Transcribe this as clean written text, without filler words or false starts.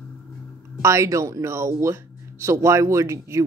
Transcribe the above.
I don't know. So why would you